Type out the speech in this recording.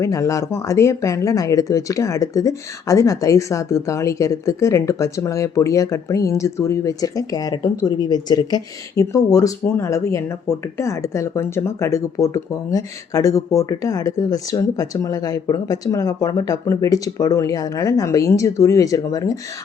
நல்லாயிருக்கும். அதே பேனில் நான் எடுத்து வச்சுட்டு அடுத்தது அது நான் தயிர் சாதத்துக்கு தாளிக்கிறதுக்கு 2 பச்சை மிளகாய் பொடியாக கட் பண்ணி இஞ்சி துருவி வச்சுருக்கேன், கேரட்டும் துருவி வச்சுருக்கேன். இப்போ ஒரு ஸ்பூன் அளவு எண்ணெய் போட்டுட்டு அடுத்து அதில் கொஞ்சமாக கடுகு போட்டுக்கோங்க. கடுகு போட்டுட்டு அடுத்தது ஃபஸ்ட்டு வந்து பச்சை மிளகாய் போடுங்க. பச்சை மிளகாய் போடும்போது டப்புன்னு வெடிச்சு போடும் இல்லையா, அதனால் நம்ம இஞ்சி துருவி வச்சுருக்கோம் பாருங்கள்.